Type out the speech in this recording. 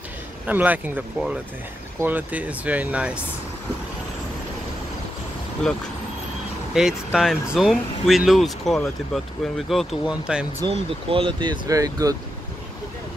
I'm liking the quality. The quality is very nice. Look, 8 times zoom, we lose quality, but when we go to 1 time zoom, the quality is very good.